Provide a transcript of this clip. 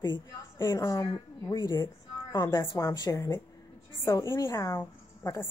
And read it. That's why I'm sharing it. So anyhow, like I said,